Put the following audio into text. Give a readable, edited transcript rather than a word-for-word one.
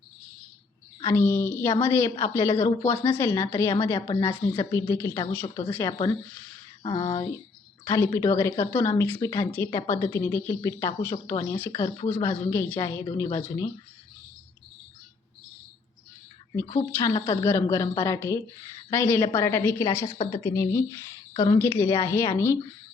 आणि यामध्ये आपल्याला जर उपवास नसेल ना, तर यामध्ये आपण नाचणीचं पीठ देखील टाकू शकतो. जसे आपण थालीपीठ वगैरे करतो ना मिक्स पिठांचे, त्या पद्धतीने देखील पीठ टाकू शकतो. आणि असे खरपूस भाजून घ्यायचे आहे दोन्ही बाजूने आणि खूप छान लागतात गरम गरम पराठे. राहिलेल्या पराठा देखील अशाच पद्धतीने मी करून घेतलेले आहे. आणि